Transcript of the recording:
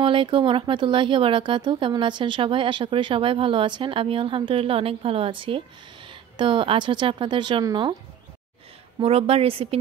আলাইকুম রহমতুল্লাহি বারাকাতু। কেমন আছেন সবাই? আশা করি সবাই ভালো আছেন। আমি আলহামদুলিল্লাহ অনেক ভালো আছি। তো আজ হচ্ছে আপনাদের জন্য মোরব্বার রেসিপি।